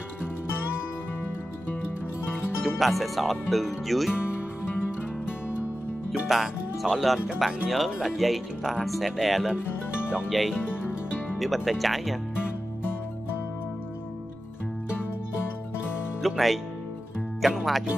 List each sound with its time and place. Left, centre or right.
2.6 s speech: centre
6.2 s speech: centre
10.0 s speech: right
11.3 s speech: centre
16.2 s music: centre
17.4 s speech: centre